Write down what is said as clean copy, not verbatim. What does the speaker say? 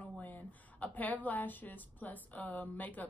Win a pair of lashes plus a makeup.